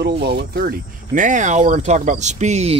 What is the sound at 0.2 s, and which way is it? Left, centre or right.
Speech, right.